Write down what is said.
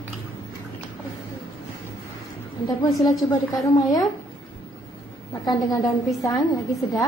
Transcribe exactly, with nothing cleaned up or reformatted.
Anda pun sila cuba dekat rumah ya. Makan dengan daun pisang lagi sedap.